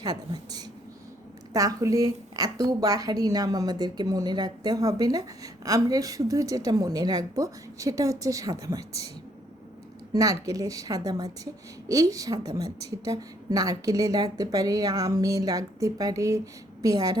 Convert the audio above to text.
সাদামাছি। তাহলে এত বাহারি নাম আমাদেরকে মনে রাখতে হবে না, আমরা শুধু যেটা মনে রাখবো সেটা হচ্ছে সাদামাছি, নারকেলের সাদামাছি। এই সাদামাছিটা নারকেলে লাগতে পারে, আমে লাগতে পারে, পেয়ারা।